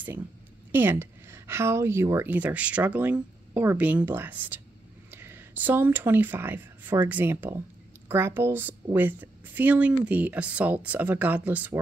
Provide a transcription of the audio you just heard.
And how you are either struggling or being blessed. Psalm 25, for example, grapples with feeling the assaults of a godless world.